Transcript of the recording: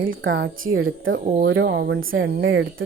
കാച്ചിയെടുത്ത് ഓരോ ഔൺസ് എണ്ണയെടുത്ത്.